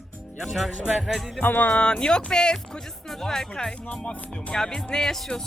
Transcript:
Ya şarkıcı Berkay değil mi? Aman yok be, kocasının adı Berkay. Kocasından bahsediyorum. Ya biz ne yaşıyoruz?